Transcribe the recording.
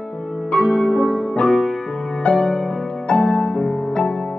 (no speech)